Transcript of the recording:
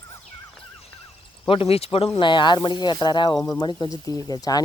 போட்டு மீச்சு போடும். நான் 6 மணிக்கு கட்டுறாரா, 9 மணிக்கு கொஞ்சம் தீ சாணி.